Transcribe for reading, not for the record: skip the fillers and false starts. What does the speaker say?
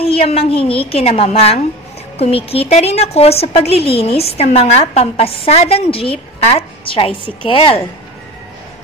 Hiyang manghingi kina Mamang, kumikita rin ako sa paglilinis ng mga pampasadang jeep at tricycle.